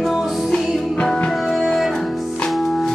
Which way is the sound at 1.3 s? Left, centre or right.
Centre.